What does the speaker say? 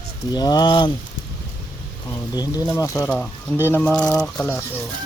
Yan. Oh, di hindi na masara. Hindi na makalas. Oh.